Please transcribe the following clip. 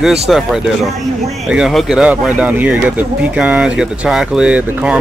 Good stuff right there, though. They're going to hook it up right down here. You got the pecans, you got the chocolate, the caramel.